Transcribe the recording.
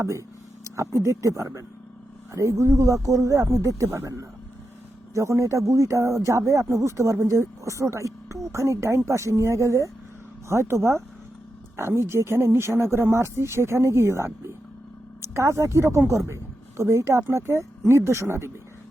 আপনি দেখতে পারবেন। আর এই গুলিগুলো করলে আপনি দেখতে পারবেন না। যখন এটা গুলিটা যাবে আপনি বুঝতে পারবেন যে অস্ত্রটা একটুখানি ডাইন পাশে নিয়ে গেলে হয়তোবা আমি যেখানে নিশানা করে মারছি সেখানে গিয়ে লাগবে। কাজ একই রকম করবে, তবে এইটা আপনাকে নির্দেশনা দিবে।